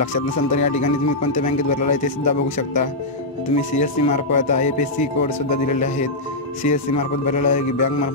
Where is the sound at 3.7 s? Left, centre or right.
Centre.